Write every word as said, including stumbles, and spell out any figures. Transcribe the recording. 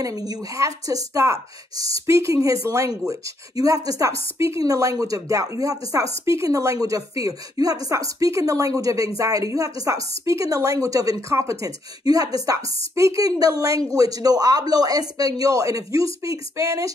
Enemy. You have to stop speaking his language. You have to stop speaking the language of doubt. You have to stop speaking the language of fear. You have to stop speaking the language of anxiety. You have to stop speaking the language of incompetence. You have to stop speaking the language, no hablo español. And if you speak Spanish,